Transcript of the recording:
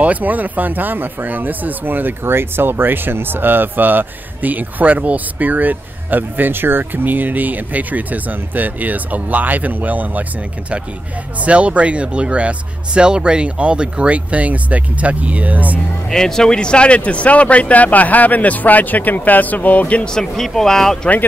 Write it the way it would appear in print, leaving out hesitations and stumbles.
Oh, it's more than a fun time, my friend. This is one of the great celebrations of the incredible spirit of adventure, community, and patriotism that is alive and well in Lexington, Kentucky. Celebrating the bluegrass, celebrating all the great things that Kentucky is. And so we decided to celebrate that by having this fried chicken festival, getting some people out, drinking.